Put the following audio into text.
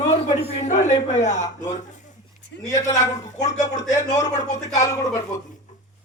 నోరు పడిపోయిండో లేకపోయా? నోరు నీ ఎట్లా నా కొడుకు కొడుకు పుడితే నోరు పడిపోతుంది, కాలు కూడా పడిపోతుంది.